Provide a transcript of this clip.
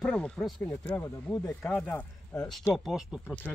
Prvo prskanje treba da bude kada 100% procvetaju.